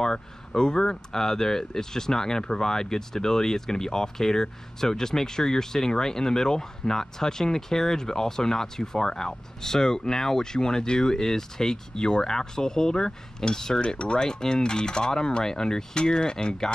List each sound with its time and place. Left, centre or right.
0.0 s speech: left
13.7 s cutlery: left
14.2 s speech: left